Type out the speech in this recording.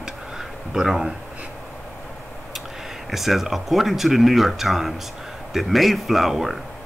But it says, according to the New York Times, the Mayflower.